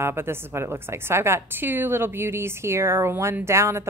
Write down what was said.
But this is what it looks like. So I've got two little beauties here, one down at the